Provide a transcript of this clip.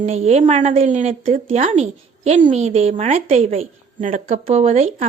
என்னையே மனதில் நினைத்து தியானி, என் மீதே மனத்தை வை. நடக்கப் போவதை.